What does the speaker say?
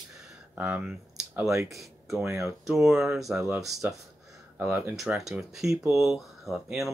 I like going outdoors. I love stuff. I love interacting with people. I love animals.